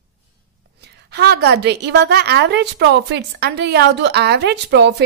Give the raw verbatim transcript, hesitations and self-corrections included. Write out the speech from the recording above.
ಹಾಗಾದ್ರೆ ಇವಾಗ average profits ಅಂದ್ರೆ ಯಾವುದು? Average profit.